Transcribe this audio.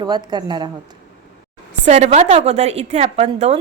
सुरुवात करणार आहोत. सर्वात अगोदर इथे आपण 2